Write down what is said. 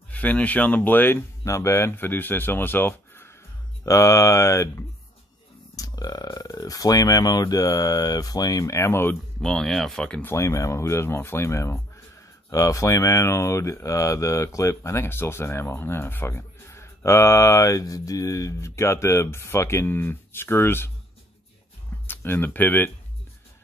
Finish on the blade, not bad, if I do say so myself. Flame ammoed, well, yeah, fucking flame ammo. Who doesn't want flame ammo? Flame ammoed, the clip. I think I still said ammo. Nah, fucking. Got the fucking screws in the pivot.